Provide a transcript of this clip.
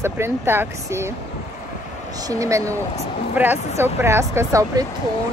Să prind taxi și nimeni nu vrea să se oprească, s-a oprit.